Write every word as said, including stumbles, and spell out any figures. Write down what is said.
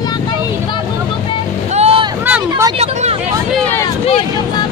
Kay bagong gupit. Oh, ma'am, bojok na. S B, S B.